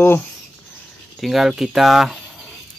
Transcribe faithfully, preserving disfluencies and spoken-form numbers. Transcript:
Tinggal kita.